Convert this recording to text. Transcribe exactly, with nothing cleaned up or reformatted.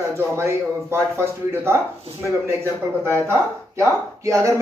जो हमारी part first video था उसमें भी हमने एग्जांपल बताया था क्या कि अगर।